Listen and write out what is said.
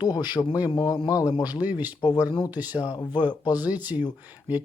того, щоб ми мали можливість повернутися в позицію, в якій